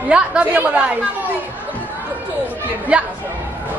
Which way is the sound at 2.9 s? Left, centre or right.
Centre.